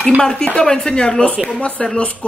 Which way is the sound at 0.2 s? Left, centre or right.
Centre.